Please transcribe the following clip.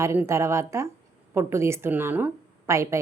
ఆరిన తర్వాత పొట్టు తీస్తున్నాను పై పై.